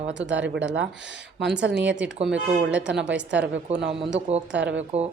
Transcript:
ಯಾವತ್ತೂ ದಾರಿ ಬಿಡಲ್ಲ. ಮನ್ಸಲ್ಲಿ ನಿಯತ್ತು ಇಟ್ಕೊಬೇಕು, ಒಳ್ಳೆತನ ಬಯಸ್ತಾ ಇರಬೇಕು, ನಾವು ಮುಂದಕ್ಕೆ ಹೋಗ್ತಾ ಇರಬೇಕು.